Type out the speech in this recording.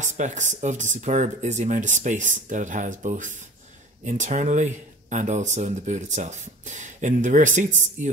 Aspects of the Superb is the amount of space that it has, both internally and also in the boot itself. In the rear seats, you